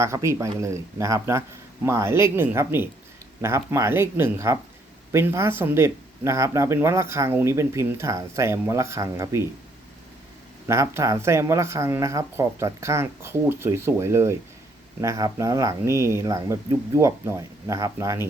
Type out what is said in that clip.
ครับพี่ไปกันเลยนะครับนะหมายเลข1ครับนี่ นะครับ หมายเลข1ครับ เป็นพระสมเด็จนะครับนะเป็นวัดระฆังองค์นี้เป็นพิมพ์ฐานแซมวัดระฆังครับพี่ นะครับ ฐานแซมวัดระฆังนะครับ ขอบตัดข้างคูดสวยๆเลย นะครับนะหลังนี่หลังแบบยุบยวบๆหน่อยนะครับนะนี่